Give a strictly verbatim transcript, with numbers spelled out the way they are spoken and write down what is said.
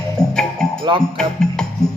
ล็อกครับ